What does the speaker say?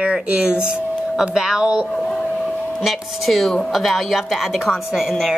There is a vowel next to a vowel, you have to add the consonant in there.